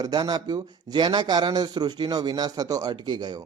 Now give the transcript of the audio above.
વરદાન આપ્યું, જેના કારણે સૃષ્ટિનો વિનાશ થતો અટકી ગયો.